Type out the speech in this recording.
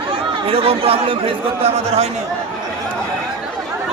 এরকম problem face করতে আমাদের হয়নি।